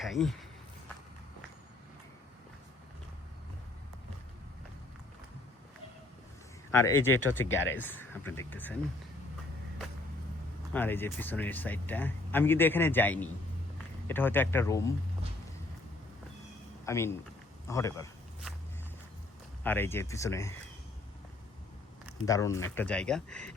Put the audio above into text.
আর এই যে এটা হচ্ছে গ্যারেজ, আপনি দেখতেছেন। আর এই যে পিছনের সাইডটা, আমি কিন্তু এখানে যাইনি, এটা হয়তো একটা room, I mean whatever. আর এই যে পিছনে দারুণ একটা জায়গা।